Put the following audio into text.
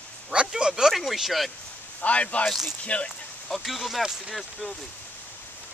Run to a building we should. I advise we kill it. I'll Google Maps the nearest building.